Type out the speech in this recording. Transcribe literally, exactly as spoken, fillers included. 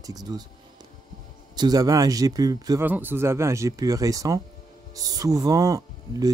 X douze. Si vous avez un G P U, de toute façon, si vous avez un G P U récent, souvent le